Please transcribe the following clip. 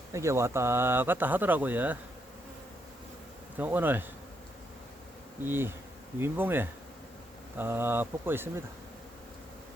이게 왔다 갔다 하더라고요. 오늘 이 윈봉에 다 붙고 있습니다.